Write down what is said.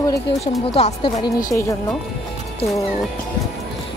বলে কেউ সম্ভবত আসতে পারেনি সেই জন্য। তো।